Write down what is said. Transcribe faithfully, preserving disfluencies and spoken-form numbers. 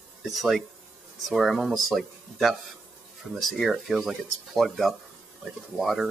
It's like, it's where I'm almost like deaf from this ear. It feels like it's plugged up, like with water.